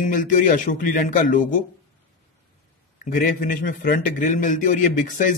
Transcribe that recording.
मिलती है और ये अशोक लीलैंड का लोगो, ग्रे फिनिश में फ्रंट ग्रिल मिलती है और ये बिग साइज।